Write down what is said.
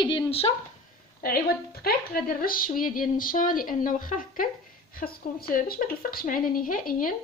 ديال النشا عوض الدقيق غادي نرش شوية ديال النشا، لأن واخا هكاك خاصكم باش ما تلصقش معنا نهائيا.